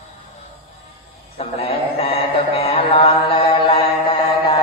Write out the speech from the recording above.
សំឡេងសាធុការលន់លើឡើងការ។